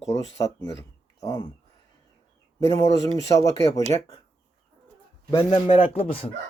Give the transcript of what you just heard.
Horoz satmıyorum. Tamam mı? Benim horozum müsabaka yapacak. Benden meraklı mısın?